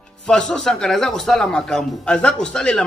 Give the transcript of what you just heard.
Façon Sankara aza kosala makambo, aza kosalela.